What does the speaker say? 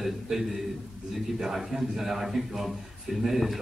Paye des équipes irakiennes, des Irakiens qui vont filmer.